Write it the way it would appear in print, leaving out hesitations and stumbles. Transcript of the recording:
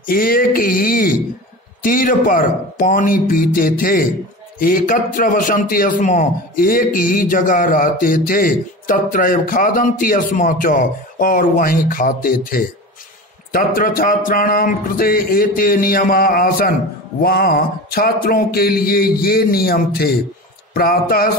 एक ही तीर पर पानी पीते थे। एकत्र वसन्ति स्म, एक ही जगह रहते थे। तत्रैव खादन्ति स्म च, और वहीं खाते थे। तत्र छात्राणां कृते एते नियमा आसन, वहां छात्रों के लिए ये नियम थे। प्रातः।